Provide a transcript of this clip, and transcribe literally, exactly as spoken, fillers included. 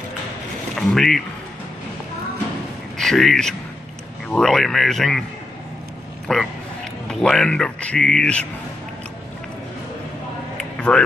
Meat, cheese, really amazing. A blend of cheese, very.